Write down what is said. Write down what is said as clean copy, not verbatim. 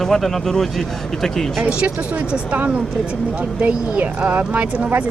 Завада на дорозі і таке інше. Що стосується стану працівників ДАІ, мається на увазі.